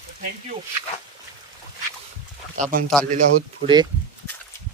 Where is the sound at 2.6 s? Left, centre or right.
Right.